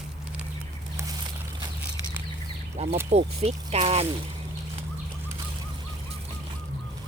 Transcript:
เรามาปลูกฟิกกัน